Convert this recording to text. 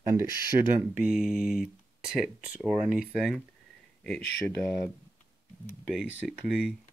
And it shouldn't be tipped or anything. It should basically